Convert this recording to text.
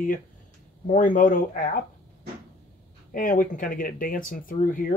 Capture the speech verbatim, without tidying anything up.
Morimoto app, and we can kind of get it dancing through here.